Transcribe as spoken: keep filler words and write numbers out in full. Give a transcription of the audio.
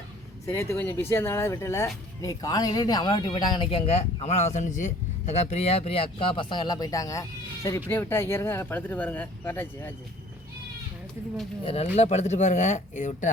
சரி, நேற்று கொஞ்சம் பிஸியாக இருந்தனால வெட்டலை. நீ காலையிலே நீ அமலா விட்டு போயிட்டாங்க. இன்றைக்கி அங்கே அமலா சொன்னிச்சு, அக்கா பிரியா பிரியா அக்கா பசங்க எல்லாம் போயிட்டாங்க. சரி, இப்படியே விட்டா இங்கே இருங்க, நல்லா படுத்துட்டு பாருங்க. கரெக்டாச்சு ஆச்சு, நல்லா படுத்துட்டு பாருங்க. இதை விட்டா.